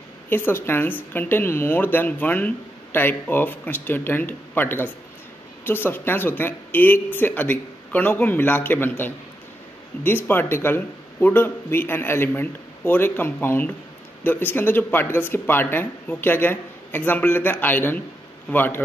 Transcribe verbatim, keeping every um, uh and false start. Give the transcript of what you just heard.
A substance contain more than one type of constituent particles. जो substance होते हैं एक से अधिक कणों को मिला के बनता है। This particle could be an element or a compound. तो इसके अंदर जो पार्टिकल्स के पार्ट हैं वो क्या क्या है, एग्जाम्पल लेते हैं आयरन, वाटर।